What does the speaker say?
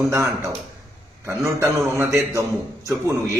ఉందా అంటావు. టన్నులు టన్నులు ఉన్నదే దమ్ము. చెప్పు నువ్వు.